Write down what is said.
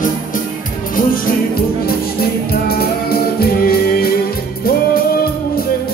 Που σηκώνεις την.